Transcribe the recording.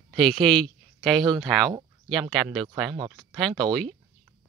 Thì khi cây hương thảo giâm cành được khoảng 1 tháng tuổi.